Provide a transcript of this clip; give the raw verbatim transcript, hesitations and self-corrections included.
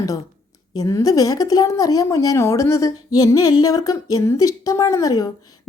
ഉണ്ടോ? എന്ത് വേഗത്തിലാണെന്നറിയാമോ ഞാൻ ഓടുന്നത്? എന്നെ എല്ലാവർക്കും എന്തിഷ്ടമാണെന്നറിയോ?